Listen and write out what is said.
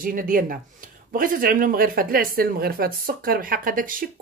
العجينة ديالنا. بغيتو تعملوا مغرفه العسل، مغرفه السكر، بحق داكشي.